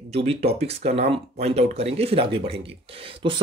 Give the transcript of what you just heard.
जो भी टॉपिक्स का नाम पॉइंट आउट करेंगे, फिर आगे बढ़ेंगे। तो।